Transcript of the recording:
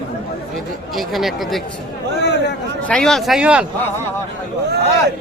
এই যে এইখানে একটা দেখছি, সাইওয়াল, সাইওয়াল।